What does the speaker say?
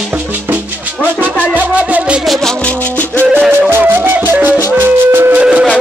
Osata ye wo de lege bangu.